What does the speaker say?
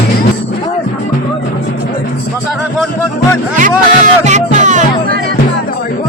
এক পাক, এক পাক।